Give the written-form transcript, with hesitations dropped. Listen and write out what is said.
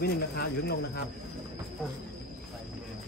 นิดนึงนะครับอยู่เพิ่งลงนะครับ